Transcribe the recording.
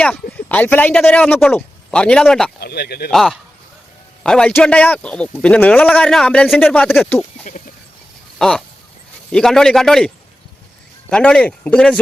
അൽഫലൈൻ്റെ അതുവരെ വന്നോളൂ, പറഞ്ഞില്ല അത് വേണ്ട. ആ, അത് വലിച്ചുകൊണ്ടായാ പിന്നെ നീളമുള്ള കാരണം ആംബുലൻസിന്റെ ഒരു ഭാഗത്തേക്ക് എത്തൂ. ആ, ഈ കണ്ടോളി കണ്ടോളി കണ്ടോളി, ഇതിങ്ങനെ.